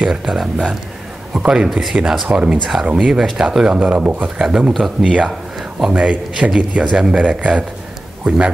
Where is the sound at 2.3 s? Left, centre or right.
Right.